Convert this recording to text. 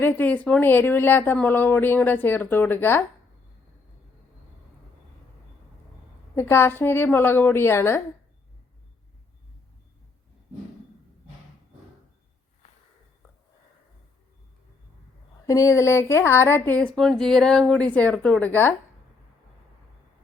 1 teaspoon എരിവില്ലാത്ത മുളക് പൊടിയും കൂടെ ചേർത്ത് കൊടുക്കുക. ഇത് കാശ്മീരി മുളക് പൊടിയാണ്. ഇനി ഇതിലേക്ക് 1/2 ടീസ്പൂൺ ജീരകം കൂടി ചേർത്ത് കൊടുക്കുക.